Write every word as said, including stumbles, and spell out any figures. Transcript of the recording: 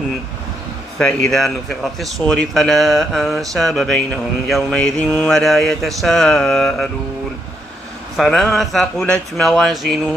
فإذا نفخ في الصور فلا أنساب بينهم يومئذ ولا يتساءلون. فمن ثقلت موازينه.